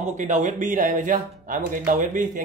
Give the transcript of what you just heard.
Một cái đầu USB này, thấy chưa? Đấy, một cái đầu USB thì.